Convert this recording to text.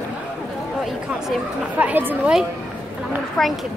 Oh, you can't see him because my fat head's in the way. And I'm going to prank him.